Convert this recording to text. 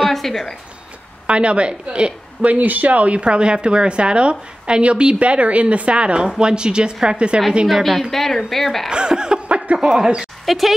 I say bareback. I know, but when you show, you probably have to wear a saddle, and you'll be better in the saddle once you just practice everything bareback. I think I'll be better bareback. Oh my gosh. It takes